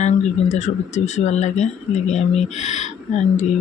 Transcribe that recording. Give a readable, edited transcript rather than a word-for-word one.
আংটি পিনতে সবচেয়ে বেশি ভালো লাগে, লেগে আমি আংটি।